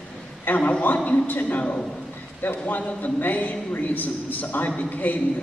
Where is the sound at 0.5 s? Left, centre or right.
Left.